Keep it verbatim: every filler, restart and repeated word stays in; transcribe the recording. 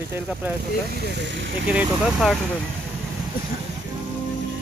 Retail का price होता है, एक ही रेट है, एक ही रेट होता है साठ रुपये में।